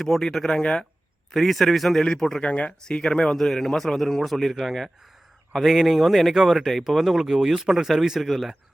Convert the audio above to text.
போட்டிகிட்டு இருக்கிறாங்க. Free service வந்து எழுதி போட்டிருக்காங்க. சீக்கிரமே வந்து 2 மாதத்தில் வந்துருன்னு கூட சொல்லியிருக்காங்க. அதை நீங்கள் வந்து என்றைக்கோ வரட்டு. இப்போ வந்து உங்களுக்கு யூஸ் பண்ணுற சர்வீஸ் இருக்குதுல்ல.